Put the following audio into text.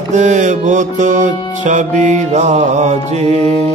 अद्भुत छवि राजे।